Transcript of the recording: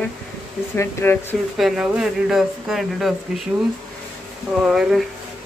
इसने track suit पहना हुआ है एडिडास का, एडिडास के शूज़ और।